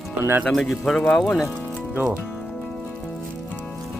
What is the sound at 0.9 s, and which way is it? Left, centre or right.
Speech, centre.